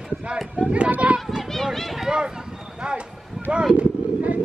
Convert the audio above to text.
Nice. Work, work, nice, work.